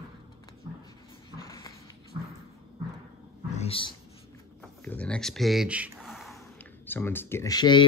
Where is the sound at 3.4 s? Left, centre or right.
Centre.